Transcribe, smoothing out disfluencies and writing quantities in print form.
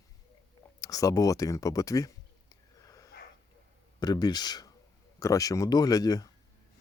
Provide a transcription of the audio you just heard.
Слабоватий він по ботві. При більш кращому догляді.